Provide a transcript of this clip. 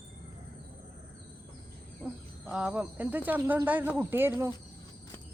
പാവം, എന്ത് ചന്തമുണ്ടായിരുന്ന കുട്ടിയായിരുന്നു.